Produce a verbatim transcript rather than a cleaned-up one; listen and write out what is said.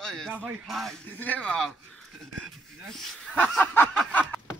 Dawaj hajs. Nie mam.